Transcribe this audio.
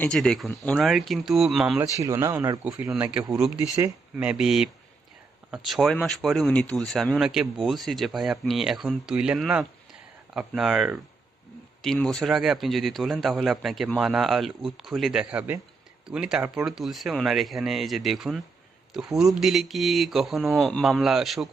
এই যে দেখুন, ওনার কিন্তু মামলা ছিল না, ওনার কফিল ওনাকে হুরুপ দিছে, মেবি 6 মাস পরে উনি তুলছে। আমি ওনাকে বলছি যে ভাই আপনি এখন তুইলেন না, আপনার 3 বছর আগে আপনি যদি তোলেন তাহলে আপনাকে মানা আল উৎখলি দেখাবে। তো উনি তারপরে তুলছে। ওনার এখানে এই যে দেখুন, তো হুরুপ দিলে কি কখনো মামলা শো?